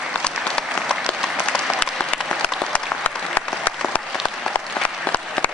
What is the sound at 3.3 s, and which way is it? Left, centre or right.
Applause, left.